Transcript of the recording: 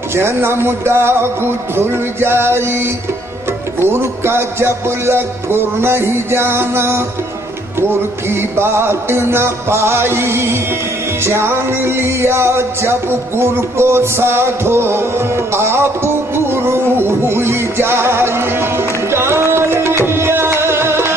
जन्म दाग धुल जाई, गुर का जब लग गुर नहीं जाना, गुर की बात न पाई। जान लिया जब गुर को साधो, आप गुरु हुई जाई। जान लिया।